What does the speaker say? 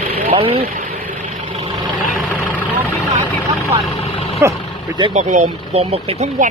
มัน พี่แจ็คบอกลมบอกติดทั้งวัน